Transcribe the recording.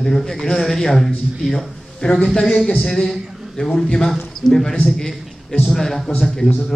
Tecnología que no debería haber existido, pero que está bien que se dé, de última, me parece que es una de las cosas que nosotros.